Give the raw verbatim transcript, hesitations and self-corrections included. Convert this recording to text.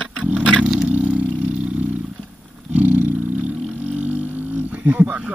Опа.